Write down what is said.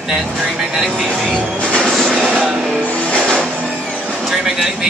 Met Dirty Magnetic Baby. Dirty Magnetic Baby.